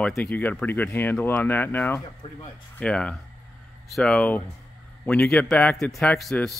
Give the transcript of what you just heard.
I think you got a pretty good handle on that now. Yeah, pretty much. Yeah. So when you get back to Texas,